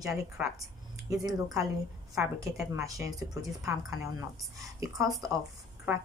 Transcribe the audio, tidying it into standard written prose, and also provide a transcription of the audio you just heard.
Usually cracked using locally fabricated machines to produce palm kernel nuts. The cost of